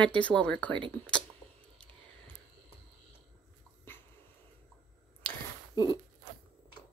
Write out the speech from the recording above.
At this while recording.